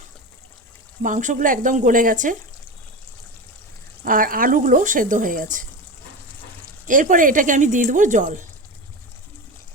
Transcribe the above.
মাংসগুলো একদম গলে গেছে আর আলুগুলো সেদ্ধ হয়ে গেছে। এরপরে এটাকে আমি দিয়ে দেবো জল।